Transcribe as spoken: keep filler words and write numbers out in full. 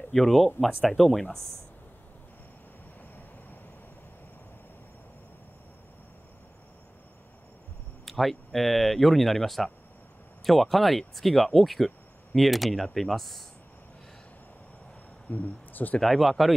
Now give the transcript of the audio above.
夜を待ちたいと思います。はい、えー、夜になりました。今日はかなり月が大きく見える日になっています。うん、そしてだいぶ明るい。